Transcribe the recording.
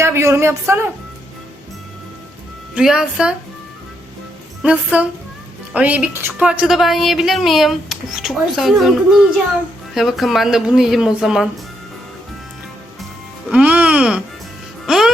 Bir yorum yapsana. Rüya sen? Nasıl? Ay bir küçük parça da ben yiyebilir miyim? Uf, çok güzel görünüyor. Bunu yiyeceğim. He bakın ben de bunu yiyeyim o zaman.